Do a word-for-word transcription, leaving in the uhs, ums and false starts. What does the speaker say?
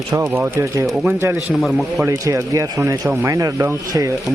છ ભાવ થયો છે. ઓગણચાલીસ નંબર મગફળી છે, અગિયારસો ને છ, માઇનર ડંક છે.